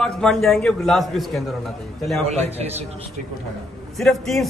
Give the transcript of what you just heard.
बन जाएंगे, गिलास भी उसके अंदर होना चाहिए। चलिए आप ट्राई करें। स्टिक उठाना। सिर्फ 3।